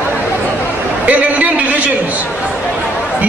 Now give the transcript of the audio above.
In Indian religions,